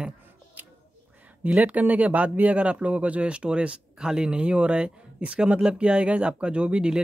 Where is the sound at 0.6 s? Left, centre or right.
Right.